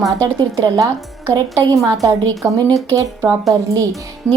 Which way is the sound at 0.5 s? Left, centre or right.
Right.